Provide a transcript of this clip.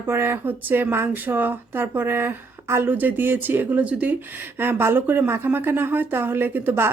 তারপরে হচ্ছে মাংস, তারপরে আলু যে দিয়েছি, এগুলো যদি ভালো করে মাখা মাখা না হয় তাহলে কিন্তু।